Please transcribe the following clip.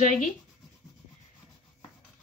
जाएगी।